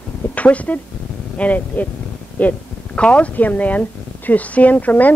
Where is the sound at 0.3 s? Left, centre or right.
Centre.